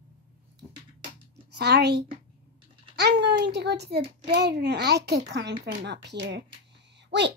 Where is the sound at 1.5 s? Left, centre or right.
Right.